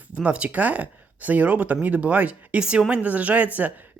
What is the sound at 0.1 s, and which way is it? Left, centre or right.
Speech, centre.